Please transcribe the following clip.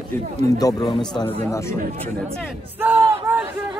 І добривами стане для нашої пшениці.